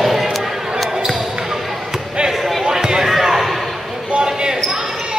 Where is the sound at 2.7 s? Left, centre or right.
Right.